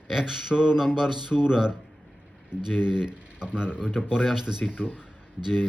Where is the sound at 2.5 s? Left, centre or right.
Right.